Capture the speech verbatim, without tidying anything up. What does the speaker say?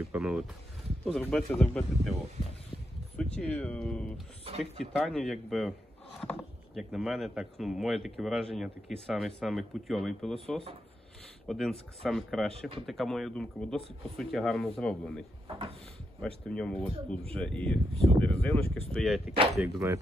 Типу, ну, от, ну, зробити, зробити Т О. В суті, е, з тих титанів, якби, як на мене, так, ну, моє таке враження, такий самий-самий путьовий пилосос. Один з самих кращих, от така моя думка, бо досить, по суті, гарно зроблений. Бачите, в ньому от тут вже і всюди резиночки стоять, такі, якби, знаєте,